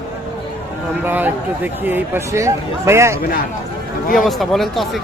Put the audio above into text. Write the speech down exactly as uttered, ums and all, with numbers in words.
আমরা একটু দেখি এই পাশে। ভাইয়া, কি অবস্থা বলেন তো আজকে?